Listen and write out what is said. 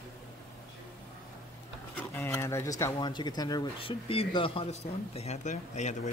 And I just got one chicken tender, which should be the hottest one they have there. I had to wait.